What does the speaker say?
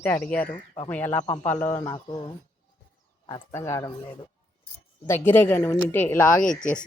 అడిగారు. పాపం ఎలా పంపాలో నాకు అర్థం కావడం లేదు. దగ్గరే కానీ ఉండింటే ఇలాగే ఇచ్చేసి.